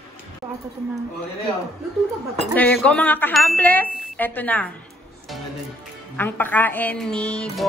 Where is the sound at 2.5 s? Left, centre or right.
Centre.